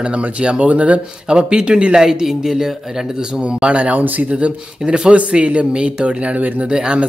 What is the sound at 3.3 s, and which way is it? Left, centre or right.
Speech, right.